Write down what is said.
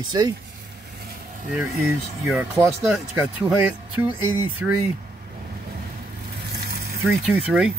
See, there is your cluster. It's got 283 323.